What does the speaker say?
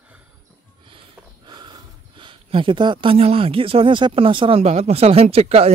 Nah, kita tanya lagi, soalnya saya penasaran banget masalah MCK.